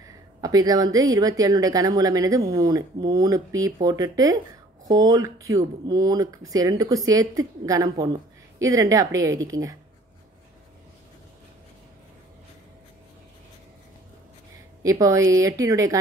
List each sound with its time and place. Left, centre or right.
0.0 s speech: centre
14.8 s speech: centre